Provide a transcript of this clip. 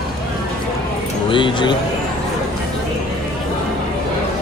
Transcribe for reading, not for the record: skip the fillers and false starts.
Luigi.